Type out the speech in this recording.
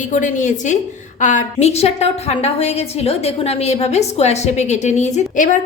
করে নিয়েছি। আর মিক্সারটাও ঠান্ডা হয়ে গেছিল। দেখুন আমি এভাবে স্কোয়ার শেপে কেটে নিয়েছি। এবার